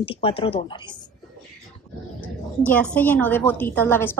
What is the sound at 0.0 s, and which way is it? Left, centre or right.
Speech, centre.